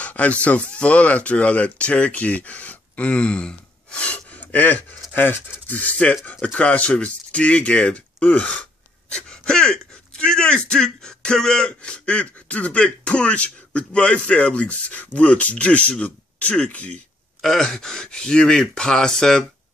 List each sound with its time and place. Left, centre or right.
0.0 s speech: left
5.8 s speech: left
17.4 s speech: centre